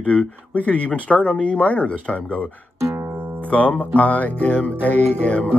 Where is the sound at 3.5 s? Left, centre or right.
Left.